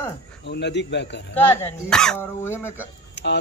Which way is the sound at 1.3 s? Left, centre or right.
Centre.